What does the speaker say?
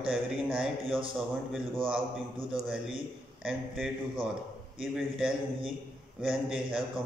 Every night your servant will go out into the valley and pray to God. He will tell me when they have.